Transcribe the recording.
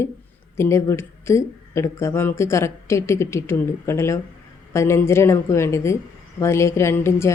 ഇതിന്റെ വിഡ്ത്ത് എടുക്കുക. അപ്പോൾ നമുക്ക് കറക്റ്റായിട്ട് കിട്ടിയിട്ടുണ്ട്. കണ്ടല്ലോ, 15.5 നമുക്ക് വേണ്ടത്. അപ്പോൾ അതിലേക്ക് 2 ഇഞ്ച്.